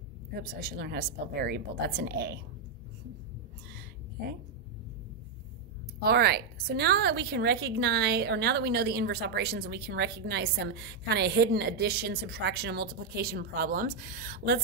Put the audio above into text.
Oops, I should learn how to spell variable. That's an A. Okay. All right, so now that we can recognize, or now that we know the inverse operations and we can recognize some kind of hidden addition, subtraction, and multiplication problems, let's